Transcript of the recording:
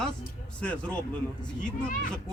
Все зроблено згідно закону.